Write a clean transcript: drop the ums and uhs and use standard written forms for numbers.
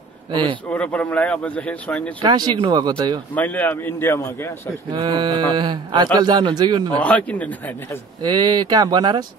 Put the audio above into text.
ए। वरपरलाई अब जसै स्वाइने। कहाँ सिक्नु भएको त यो? मैले अब इन्डियामा क्या। ए, आजकल जानुहुन्छ कि हुन्न? किन? ए, कहाँ, बनारस?